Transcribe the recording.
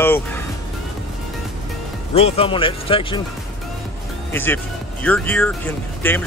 So, rule of thumb on edge protection is if your gear can damage